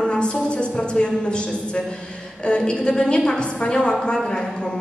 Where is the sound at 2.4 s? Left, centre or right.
Centre.